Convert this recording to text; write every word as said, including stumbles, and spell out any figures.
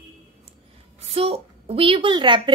So we will represent